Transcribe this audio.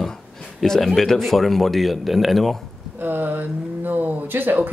It's embedded foreign body. Anymore? No, just that.